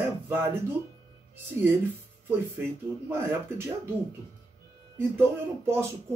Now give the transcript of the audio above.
É válido se ele foi feito numa época de adulto. Então eu não posso